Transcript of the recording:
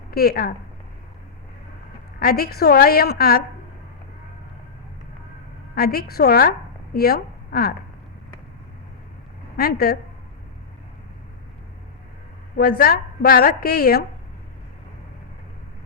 KR अधिक 16 MR अधिक 16 MR. नंतर वजा 12 KM.